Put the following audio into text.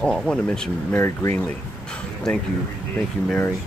Oh, I want to mention Mary Greenlee. Thank you. Thank you, Mary.